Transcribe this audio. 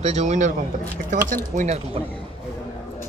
এই যে winner company দেখতে পাচ্ছেন, উইনার কোম্পানি।